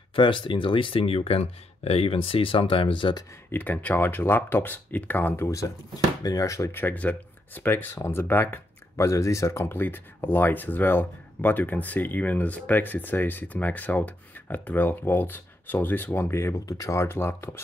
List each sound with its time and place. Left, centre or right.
0.1 s speech: left
2.1 s speech: left
3.5 s speech: left
6.2 s speech: left
6.7 s speech: left
8.9 s speech: left